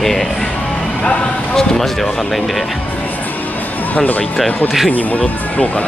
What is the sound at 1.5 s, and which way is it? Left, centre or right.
Speech, centre.